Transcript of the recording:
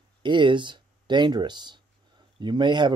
is dangerous. You may have a